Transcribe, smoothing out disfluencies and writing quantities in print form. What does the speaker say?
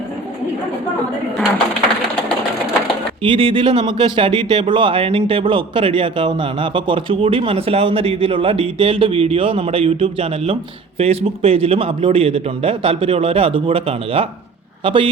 ഈ രീതിയിൽ നമുക്ക് സ്റ്റഡി ടേബിളോ അയണിങ് ടേബിളോ ഒക്കെ റെഡിയാക്കാവുന്നതാണ്. അപ്പോൾ കുറച്ചുകൂടി മനസ്സിലാവുന്ന രീതിയിലുള്ള ഡീറ്റെയിൽഡ് വീഡിയോ നമ്മുടെ യൂട്യൂബ് ചാനലിലും ഫേസ്ബുക്ക് പേജിലും അപ്ലോഡ് ചെയ്തിട്ടുണ്ട്. താല്പര്യമുള്ളവർ അതും കൂടെ കാണുക. അപ്പോൾ ഈ